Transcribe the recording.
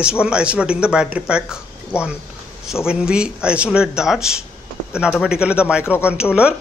This one isolating the battery pack 1. So when we isolate that, then automatically the microcontroller